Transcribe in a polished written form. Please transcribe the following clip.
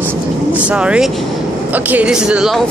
Sorry. Okay, this is a long.